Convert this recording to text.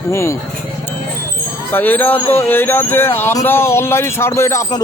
তা এটা যে আমরা অনলাইনে ছাড়বো, এটা আপনার।